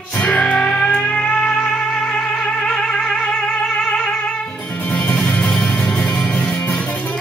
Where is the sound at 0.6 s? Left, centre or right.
Centre.